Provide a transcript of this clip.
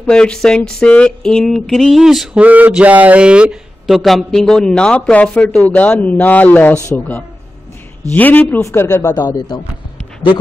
Percent से increase हो जाए तो कंपनी को ना प्रॉफिट होगा ना लॉस होगा। ये भी प्रूफ कर कर बता देता हूं। देखो।